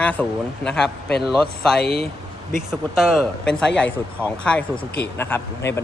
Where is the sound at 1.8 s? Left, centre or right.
Left.